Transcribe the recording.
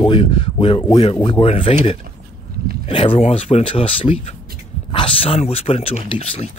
We were invaded, and everyone was put into a sleep. Our sun was put into a deep sleep.